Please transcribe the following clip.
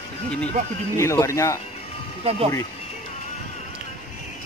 Ini luarnya gurih.